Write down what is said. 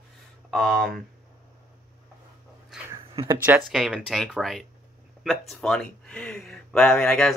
The Jets can't even tank right. That's funny. But, I mean, I guess.